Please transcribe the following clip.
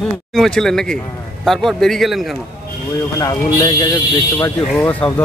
ছিলেন নাকি? তারপর বেরিয়ে গেলেন কেন? ওই ওখানে আগুন লেগে গেছে, দেখতে পাচ্ছি হো হো শব্দ।